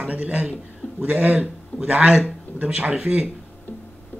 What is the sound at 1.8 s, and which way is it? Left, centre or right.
A man's voice, right.